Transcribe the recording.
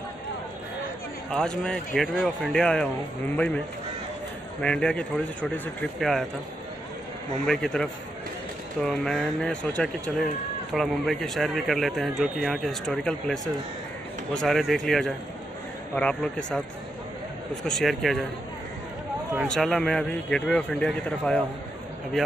आज मैं gateway of India आया हूँ मुंबई में। मैं इंडिया की थोड़ी सी छोटी सी ट्रिप पे आया था मुंबई की तरफ, तो मैंने सोचा कि चले थोड़ा मुंबई की सैर भी कर लेते हैं, जो कि यहाँ के हिस्टोरिकल प्लेसेस हैं वो सारे देख लिया जाए और आप लोग के साथ उसको शेयर किया जाए। तो इंशाल्लाह मैं अभी गेटवे ऑफ इंडिया की तरफ आया हूँ। अभी।